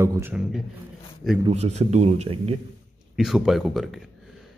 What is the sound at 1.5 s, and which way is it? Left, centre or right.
A man's voice, right.